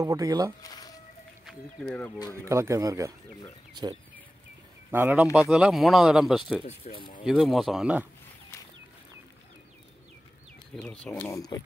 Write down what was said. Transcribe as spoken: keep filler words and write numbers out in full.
போட்டிருக்கீங்களா? இதுக்கு நேராக போர்டு கிழக்கு இருக்கா? சரி, நாலு இடம் பார்த்ததில் மூணாவது இடம் பெஸ்ட்டு. இது மோசம் என்ன? Zero seven one five.